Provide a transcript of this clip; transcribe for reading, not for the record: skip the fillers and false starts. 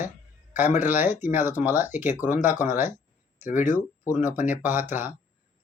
काय मटेरियल आहे ती मी आता तुम्हाला एक एक करून दाखवणार आहे, तर व्हिडिओ पूर्णपणे पाहत राहा.